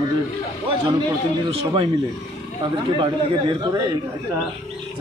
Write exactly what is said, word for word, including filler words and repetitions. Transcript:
আমাদের জনপ্রতিনিধিরা সবাই মিলে তাদেরকে বাড়ি থেকে বের করে একটা।